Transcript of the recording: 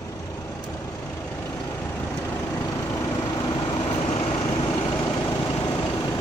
(no speech)